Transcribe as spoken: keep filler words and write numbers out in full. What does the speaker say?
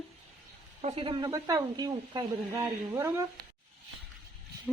પછી તમને બતાવું કેવું થાય બધું ગાર્યું, બરોબર.